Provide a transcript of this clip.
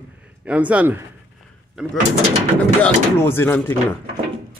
You understand? Let me get all the clothes in and thing now.